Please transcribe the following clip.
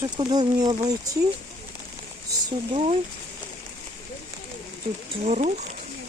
Куда мне обойти? Сюда. Тут творог.